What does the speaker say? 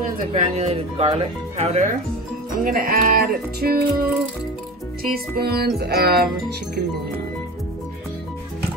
Of granulated garlic powder. I'm gonna add 2 teaspoons of chicken bouillon.